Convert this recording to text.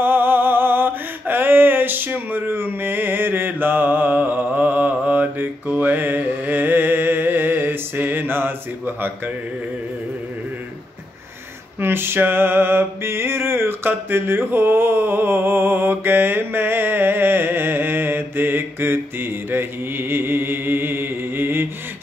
ऐ शिम्र मेरे लाल को ऐसे ना ज़िब्ह कर। शब्बीर कत्ल हो गए मैं देखती रही।